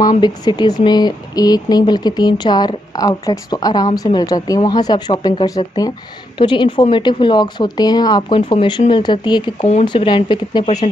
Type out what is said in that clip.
तमाम big cities में एक नहीं बल्कि 3-4 आउटलेट्स तो आराम से मिल जाती हैं, वहाँ से आप शॉपिंग कर सकते हैं। तो जी इंफॉर्मेटिव व्लॉग्स होते हैं, आपको इन्फॉर्मेशन मिल जाती है कि कौन से ब्रांड पे कितने परसेंट।